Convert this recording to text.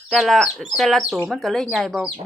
แต่ละตัวมันก็เลยใหญ่บ่